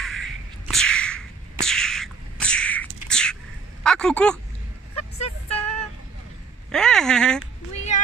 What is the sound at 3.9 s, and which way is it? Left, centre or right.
Speech, centre.